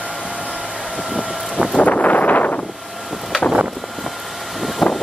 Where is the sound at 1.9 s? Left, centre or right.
Left.